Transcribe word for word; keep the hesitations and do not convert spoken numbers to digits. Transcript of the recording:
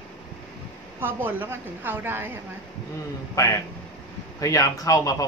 พอบ่นแล้วมันถึงเข้าได้ใช่ไหม อืมแปลก พยายามเข้ามาประ